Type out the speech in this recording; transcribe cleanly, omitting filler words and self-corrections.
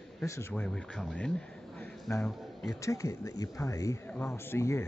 This is where we've come in. Now, your ticket that you pay lasts a year.